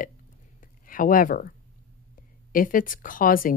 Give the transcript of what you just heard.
However, if it's causing